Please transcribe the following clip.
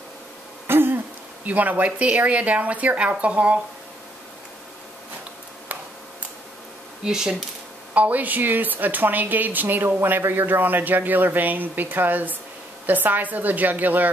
You want to wipe the area down with your alcohol. You should always use a 20 gauge needle whenever you're drawing a jugular vein because the size of the jugular